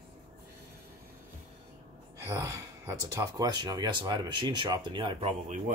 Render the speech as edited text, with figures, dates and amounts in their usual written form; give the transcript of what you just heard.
That's a tough question. I guess if I had a machine shop, then yeah, I probably would.